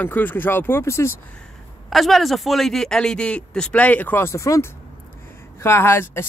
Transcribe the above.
And cruise control purposes, as well as a full LED display across the front. The car has a